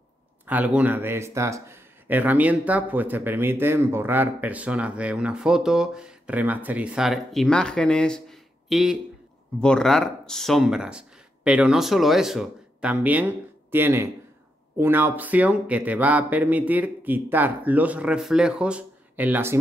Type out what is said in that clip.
Algunas de estas herramientas pues te permiten borrar personas de una foto, remasterizar imágenes y borrar sombras. Pero no solo eso, también tiene una opción que te va a permitir quitar los reflejos en las imágenes.